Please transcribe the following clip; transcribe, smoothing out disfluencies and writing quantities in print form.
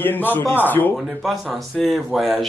Une solution. On n'est pas censé voyager.